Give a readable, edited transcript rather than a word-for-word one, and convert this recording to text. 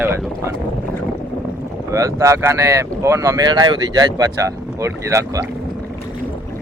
આવ્યા પપ્પાને. હવે હલતા કાને પવનમાં મેળ આવ્યો તો જાય જ પાછા હોડકી રાખવા.